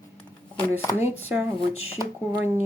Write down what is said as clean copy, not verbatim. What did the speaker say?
Колісниця в очікуванні.